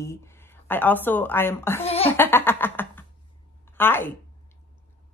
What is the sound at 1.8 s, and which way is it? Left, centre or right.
Laughter, centre.